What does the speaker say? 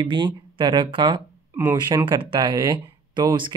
भी तरह का मोशन करता है तो उसके।